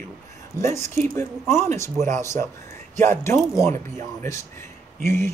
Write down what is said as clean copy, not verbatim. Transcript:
Let's keep it honest with ourselves. Y'all don't want to be honest. You